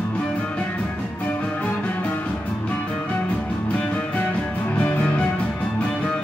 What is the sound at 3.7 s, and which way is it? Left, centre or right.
Music, centre.